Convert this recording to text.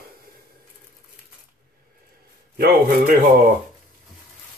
Jauhelihaa.